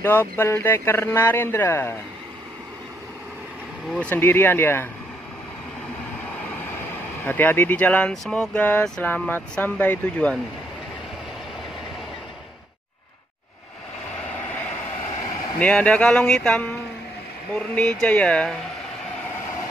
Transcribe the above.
Double decker Narendra. Sendirian dia. Hati-hati di jalan, semoga selamat sampai tujuan. Ini ada kalong hitam Murni Jaya.